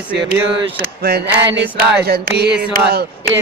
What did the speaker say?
Distribution when n is large and p is small.